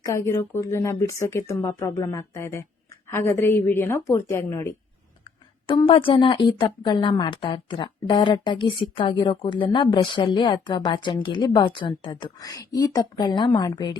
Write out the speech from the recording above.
ಆಗಿರೋ ಕೂದಲನ್ನ ಬಿಡಿಸೋಕೆ ತುಂಬಾ ಪ್ರಾಬ್ಲಮ್ ಆಗ್ತಾ ಇದೆ. ಹಾಗಾದ್ರೆ ಈ ವಿಡಿಯೋನ ಪೂರ್ತಿಯಾಗಿ ನೋಡಿ. ತುಂಬಾ ಜನ ಈ ತಪ್ಪುಗಳನ್ನ ಮಾಡ್ತಾ ಇರ್ತೀರಾ. ಡೈರೆಕ್ಟ್ ಆಗಿ ಸಿಕ್ಕಾಗಿರೋ ಕೂದಲನ್ನ ಬ್ರಷ್ ಅಲ್ಲಿ ಅಥವಾ ಬಾಚಣಿಗೆಯಲ್ಲಿ ಬಾಚುವಂಥದ್ದು. ಈ ತಪ್ಪುಗಳನ್ನ ಮಾಡಬೇಡಿ.